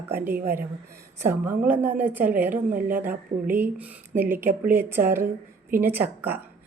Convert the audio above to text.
ഈ വരവ്. സംഭവങ്ങൾ എന്താണെന്ന് വെച്ചാൽ വേറെ ഒന്നുമില്ല, അതാ പുളി, നെല്ലിക്കപ്പുളി അച്ചാറ്, പിന്നെ ചക്ക.